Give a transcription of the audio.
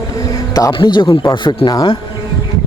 তা আপনি যখন পারফেক্ট না।